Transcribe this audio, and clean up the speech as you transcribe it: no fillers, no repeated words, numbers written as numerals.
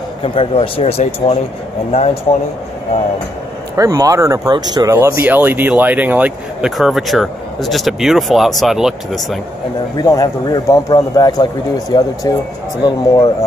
Compared to our Cirrus 820 and 920. Very modern approach to it. I love the LED lighting. I like the curvature. It's just a beautiful outside look to this thing. And we don't have the rear bumper on the back like we do with the other two. It's a little more.